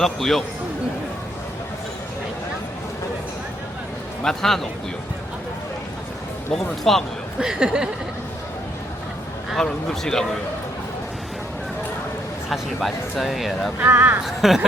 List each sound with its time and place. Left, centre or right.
0.0 s speech: centre
4.2 s speech: centre
6.5 s speech: centre
7.3 s speech: centre
9.6 s speech: centre
12.5 s speech: centre
13.8 s speech: right
14.3 s speech: centre